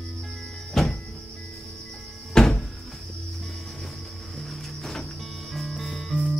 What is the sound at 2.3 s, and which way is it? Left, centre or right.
Cupboard open or close, centre.